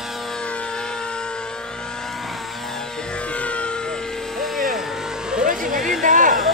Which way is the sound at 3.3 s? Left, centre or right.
Left.